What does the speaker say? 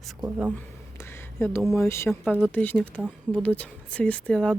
Скоро, я думаю, ще пару тижнів та будуть цвісти.